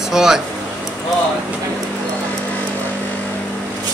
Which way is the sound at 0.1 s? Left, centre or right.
Centre.